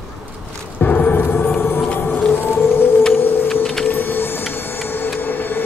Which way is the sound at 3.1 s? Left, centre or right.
Left.